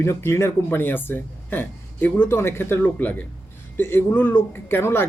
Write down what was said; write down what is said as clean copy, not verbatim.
বিভিন্ন cleaner company আছে, হ্যাঁ, এগুলোতে অনেক ক্ষেত্রে লোক লাগে। তো এগুলোর লোক কেন লাগে?